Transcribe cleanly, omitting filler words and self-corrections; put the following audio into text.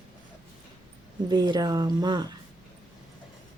ವಿರಾಮ.